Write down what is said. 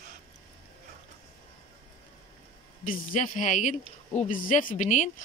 بزاف هايل وبزاف بنين.